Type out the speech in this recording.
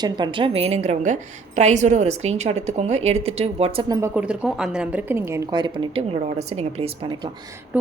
பண்ணுறேன். வேணுங்கிறவங்க ப்ரைஸோட ஒரு ஸ்க்ரீன்ஷாட் எடுத்துக்கோங்க. எடுத்துகிட்டு வாட்ஸ்அப் நம்பர் கொடுத்துருக்கோம். அந்த நம்பருக்கு நீங்கள் என்கொயரி பண்ணிவிட்டு உங்களோட ஆர்டர்ஸை நீங்கள் ப்ளேஸ் பண்ணிக்கலாம்.